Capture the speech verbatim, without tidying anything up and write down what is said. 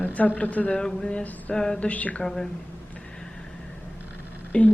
Cały proceder ogólnie jest e, dość ciekawy. I